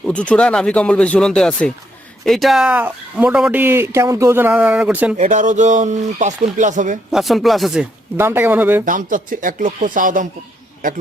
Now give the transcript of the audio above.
উঁচু চূড়া, নাভি কম্বল বেশ ঝুলন্ত আছে। এটা মোটামুটি কেমন কি ওজন ধারণা করছেন? এটার ওজন 5 মণ প্লাস হবে। 5 প্লাস আছে। দামটা কেমন হবে? দাম চাচ্ছি 1 লক্ষ, চাওয়া দাম।